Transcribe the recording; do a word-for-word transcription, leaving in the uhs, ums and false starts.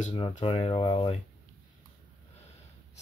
In Tornado Alley.